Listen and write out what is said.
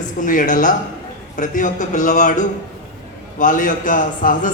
చేసుకున్న ఎడల ప్రతి ఒక్క పిల్లవాడు వాళ్ళ యొక్క సహజ.